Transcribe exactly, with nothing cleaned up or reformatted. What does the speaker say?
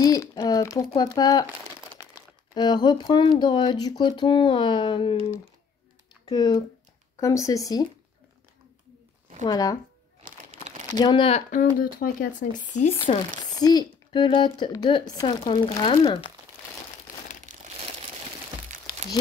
Euh, pourquoi pas euh, reprendre du coton euh, que, comme ceci. Voilà. Il y en a un, deux, trois, quatre, cinq, six. six pelotes de cinquante grammes.